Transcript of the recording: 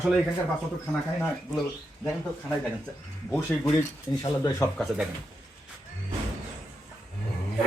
আসলে এখানকার বাচ্চা তো খানা খায় না, এগুলো দেখেন তো খানাই দেখেন, বসে ঘুরে ইনশাল্লাহ সব কাছে দেখেন।